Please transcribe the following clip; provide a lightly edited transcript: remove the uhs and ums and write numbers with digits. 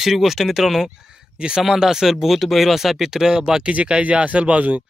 दुसरी गोष्ट मित्रांनो, जे समांध असेल, भूत, भैरव असा पित्र, बाकीचे काही जे असेल बाजू.